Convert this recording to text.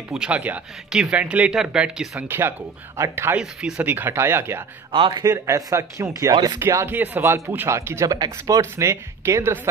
पूछा गया कि वेंटिलेटर बेड की संख्या को 28% घटाया गया, आखिर ऐसा क्यों किया? और इसके आगे ये सवाल पूछा कि जब एक्सपर्ट्स ने केंद्र।